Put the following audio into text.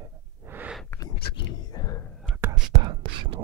Finski, rakastan sinua.